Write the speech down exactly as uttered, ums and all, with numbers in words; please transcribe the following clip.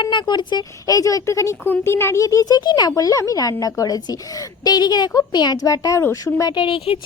রান্না করছে। এই যে একটুখানি খুন্তি নাড়িয়ে দিয়েছে কি না, বললো আমি রান্না করেছি। তো এইদিকে দেখো পেঁয়াজ বাটা, রসুন বাটা রেখেছি।